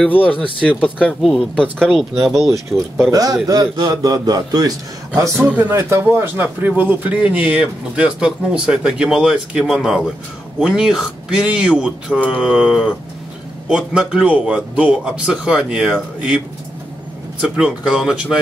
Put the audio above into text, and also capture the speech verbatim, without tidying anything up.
При влажности подскорлуп, подскорлупной оболочки вот порвать Да, да, да, да, да. То есть особенно это важно при вылуплении, вот я столкнулся, это гималайские маналы. У них период э, от наклева до обсыхания и цыпленка, когда он начинает